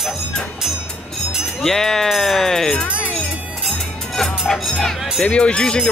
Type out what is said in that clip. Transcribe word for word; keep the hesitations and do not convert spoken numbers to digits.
Yay! Baby always using the